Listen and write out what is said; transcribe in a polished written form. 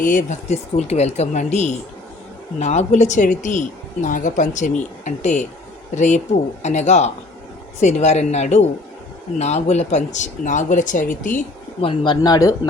ఏ భక్తి స్కూల్కి welcome అండి. నాగుల చవితి, నాగపంచమి అంటే రేపు అనగా శనివారం నాడు నాగుల చవితి, మర్నాడు.